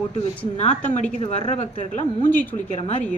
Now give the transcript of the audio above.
போட்டு வச்சு நாத்தம் அடிக்குது. வர்ற பக்தர்களாம் மூஞ்சி சுளிக்கிற மாதிரி.